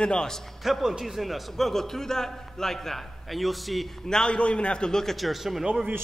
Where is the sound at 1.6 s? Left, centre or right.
Centre.